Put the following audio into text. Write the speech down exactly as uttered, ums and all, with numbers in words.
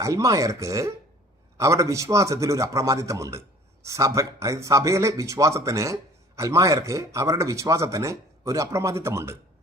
അൽമായർക്ക് അവരുടെ വിശ്വാസത്തിൽ ഒരു അപ്രമാദിത്തമുണ്ട്. സഭ, അതായത് സഭയിലെ വിശ്വാസത്തിന്, അൽമായർക്ക് അവരുടെ വിശ്വാസത്തിന് ഒരു അപ്രമാദിത്തമുണ്ട്.